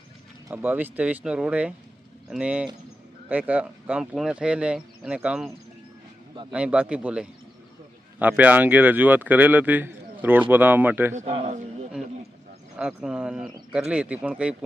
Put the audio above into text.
આ 22-23નો રોડ છે અને કંઈ કામ પૂર્ણ થયેલ છે અને કામ અહીં બાકી બોલે. આપે આ અંગે રજૂઆત કરેલ હતી રોડ બનાવવા માટે? આ કરેલી હતી પણ કંઈ.